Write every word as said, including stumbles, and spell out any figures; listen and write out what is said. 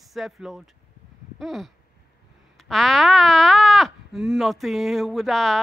Myself, Lord. Mm. Ah, nothing would I.